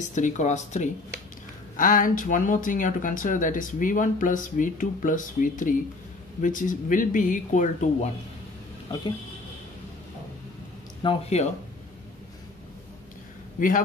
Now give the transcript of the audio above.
3 cross 3. And one more thing you have to consider, that is V1 plus V2 plus V3, which is will be equal to 1. Okay, now here we have